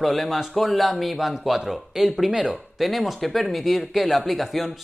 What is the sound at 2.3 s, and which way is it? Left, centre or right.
Speech, centre.